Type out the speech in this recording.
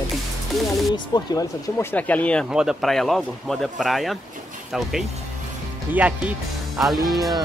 Tem a linha esportiva, olha só, deixa eu mostrar aqui a linha moda praia logo, moda praia, tá ok? E aqui a linha.